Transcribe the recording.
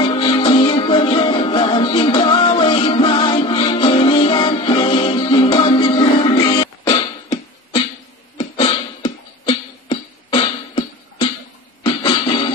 She is so driven, she's always right. Healing and peace, she wants it to be.